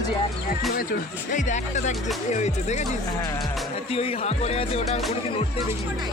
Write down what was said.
একইভাবে চলছে। এই দেখ, একটা দেখ যে এ হয়েছে, দেখেছিস? হ্যাঁ। তুই ওই হাঁ করে আছে, ওটা আমি কোনোদিন নড়তে দেখিনি।